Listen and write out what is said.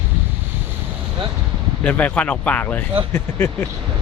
เดินไปควันออกปากเลย